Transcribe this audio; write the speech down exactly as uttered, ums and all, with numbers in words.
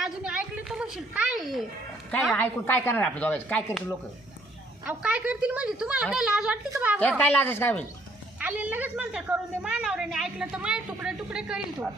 अजून ऐकलं तर म्हणशील काय हे? काय ऐकून काय करणार आपल्या दोघांचं? काय करतील लोक? अहो काय करतील म्हणजे तुम्हाला काय लाज वाटते का बाबा? त्यात काय लाजच काय म्हणजे? आले लगेच म्हणते करून दे, मानावऱ्याने ऐकलं तर माय तुकडे तुकडे करील तो.